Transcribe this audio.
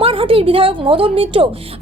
কামারহাটির বিধায়ক মদন মিত্র।